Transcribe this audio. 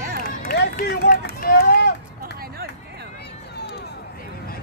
Hey, I see you working, Sarah. I know you can.